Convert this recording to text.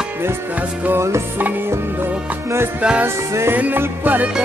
Me estás consumiendo, no estás en el cuarto.